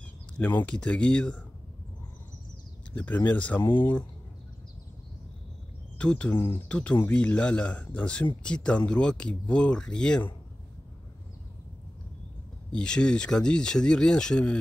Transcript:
Les mots qui te guident, les premiers amours, toute une vie là, dans un petit endroit qui vaut rien. Et quand je dis rien, je